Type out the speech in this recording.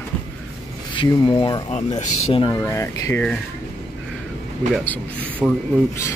A few more on this center rack here. We got some Froot Loops.